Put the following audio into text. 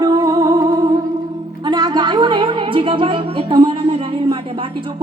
અને આ ગાયું ને જીગાભાઈ, એ તમારા ને રાહિલ માટે. બાકી જો.